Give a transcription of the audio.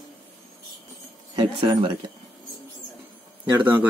Hexagon വരയ്ക്കാം. ഇനി അടുത്ത് നമുക്ക്.